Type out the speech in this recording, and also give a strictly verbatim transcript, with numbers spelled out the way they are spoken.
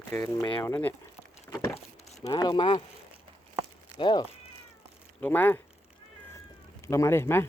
เกินแมวนะเนี่ย มาลงมา เร็ว ลงมา ลงมาดิ มา